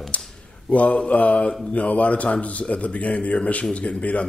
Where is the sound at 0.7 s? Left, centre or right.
Left.